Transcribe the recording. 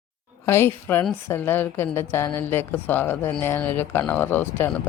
Hi friends, എല്ലാവർക്കും എന്റെ ചാനലിലേക്ക് സ്വാഗതം. ഞാനൊരു കണവ റോസ്റ്റാണ്.